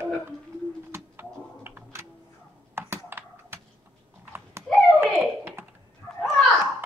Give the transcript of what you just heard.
Hey! Ah!